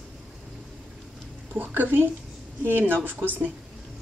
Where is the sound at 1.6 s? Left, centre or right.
Right.